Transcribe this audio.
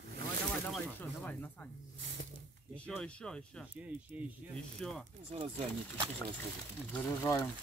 Давай, давай, давай, еще, давай, на Саню. Еще, еще, еще. Еще, еще, еще. Еще. Зараз зайняті, що зараз робите? Заряджаємо.